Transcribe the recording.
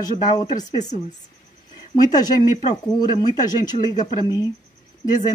Ajudar outras pessoas. Muita gente me procura, muita gente liga para mim, dizendo